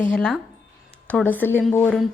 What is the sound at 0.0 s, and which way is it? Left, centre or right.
A woman's voice, centre.